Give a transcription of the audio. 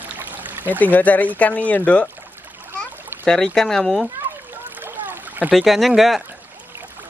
Ini tinggal cari ikan nih ya, Nduk. Cari ikan kamu. Ada ikannya enggak?